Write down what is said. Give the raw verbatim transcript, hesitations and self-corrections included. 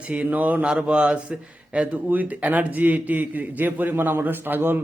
No nervous, with energetic, যে পরিমাণ আমরা স্ট্রাগল।